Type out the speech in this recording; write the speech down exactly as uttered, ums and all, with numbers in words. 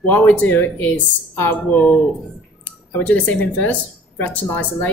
What we do is I will I will do the same thing first, recognize the